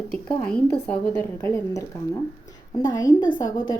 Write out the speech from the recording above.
5 சகோதரர்கள் இருந்திருக்காங்க. அந்த 5 சகோதரர்.